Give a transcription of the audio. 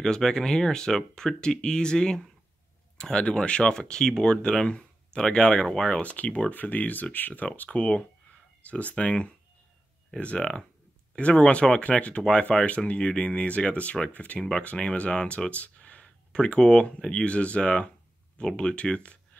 It goes back in here, so pretty easy. I did want to show off a keyboard that I got. I got a wireless keyboard for these, which I thought was cool. So this thing is, because every once in a while I connect it to Wi-Fi or something you do in these. I got this for like 15 bucks on Amazon, so it's pretty cool. It uses a little Bluetooth.